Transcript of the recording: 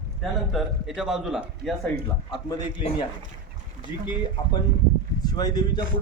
त्यानंतर याच्या बाजूला या साईडला आतमध्ये एक लेणी आहे, जी की आपण शिवाई देवीच्या पुढे.